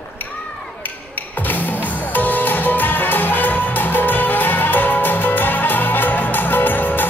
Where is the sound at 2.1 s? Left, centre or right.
Left.